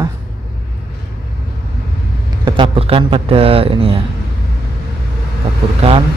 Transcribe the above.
Kita taburkan pada ini ya, taburkan.